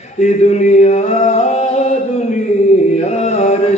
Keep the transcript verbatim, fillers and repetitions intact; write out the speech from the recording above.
ای دنیا دنیا۔